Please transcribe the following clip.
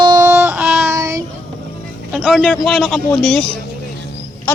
Ay, nag-order po kayo ng kapudis.